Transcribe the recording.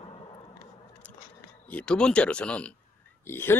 이 두 번째로서는 이